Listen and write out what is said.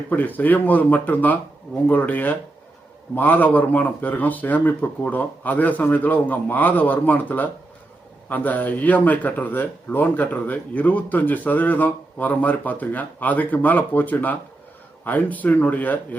இப்படி செய்யும் போது மட்டும்தான் உங்களுடைய மாத வருமானம் பெருகும், சேமிப்பு கூடும். அதே சமயத்தில் உங்கள் மாத வருமானத்தில் அந்த இஎம்ஐ கட்டுறது, லோன் கட்டுறது 25% வர மாதிரி பார்த்துங்க. அதுக்கு மேலே போச்சுன்னா ஐன்ஸ்டீனுடைய